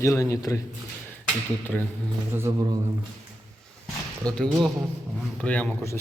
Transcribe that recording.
Відділенні 3 і тут 3. Розібрали ми противагу. Приямок уже.